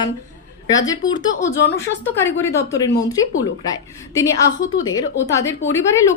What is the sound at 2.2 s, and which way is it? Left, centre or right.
Speech, centre.